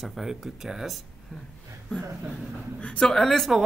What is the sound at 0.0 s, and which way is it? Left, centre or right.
Speech, centre.